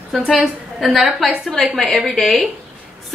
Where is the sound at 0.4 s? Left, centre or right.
Centre.